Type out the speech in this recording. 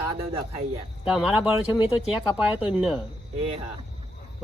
આ દખાઈ યાર. તમારા ભરોસે મેં તો ચેક અપાયો તો એમને. એ હા.